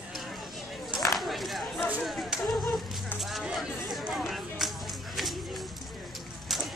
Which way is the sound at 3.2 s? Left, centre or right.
Centre.